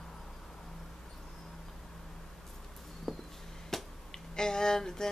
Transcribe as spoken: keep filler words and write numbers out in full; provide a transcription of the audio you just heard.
And then